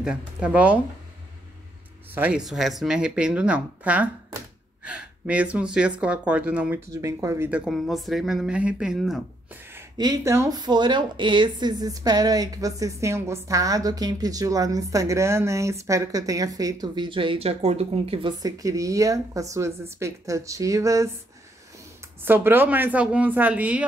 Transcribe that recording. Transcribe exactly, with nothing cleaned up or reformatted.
Tá bom? Só isso, o resto não me arrependo não, tá? Mesmo os dias que eu acordo não muito de bem com a vida, como mostrei, mas não me arrependo não. Então, foram esses, espero aí que vocês tenham gostado. Quem pediu lá no Instagram, né? Espero que eu tenha feito o vídeo aí de acordo com o que você queria, com as suas expectativas. Sobrou mais alguns ali.